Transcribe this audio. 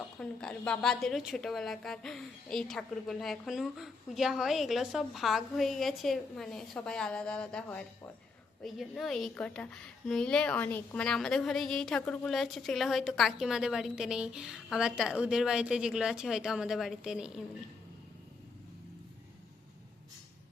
তখনকার বাবাদেরও ছোটোবেলাকার এই ঠাকুরগুলো এখনও পূজা হয়। এগুলো সব ভাগ হয়ে গেছে, মানে সবাই আলাদা আলাদা হওয়ার পর, ওই জন্য এই কটা, নইলে অনেক। মানে আমাদের ঘরে যেই ঠাকুরগুলো আছে সেগুলো হয়তো কাকিমাদের বাড়িতে নেই, আবার ওদের বাড়িতে যেগুলো আছে হয়তো আমাদের বাড়িতে নেই, এমনি।